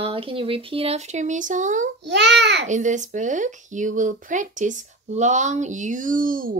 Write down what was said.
Can you repeat after me, Song? Yes. In this book, you will practice long U.